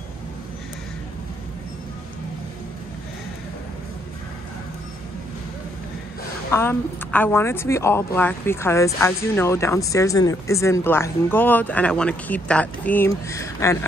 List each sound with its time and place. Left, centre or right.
6.5 s a woman's voice: centre